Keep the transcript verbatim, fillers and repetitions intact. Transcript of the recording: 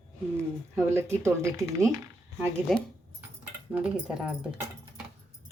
ಅವಲಕ್ಕಿ ತೊಳೆದಿಟ್ಟಿದ್ದೀನಿ, ಆಗಿದೆ ನೋಡಿ. ಈ ಥರ ಆಗಬೇಕು.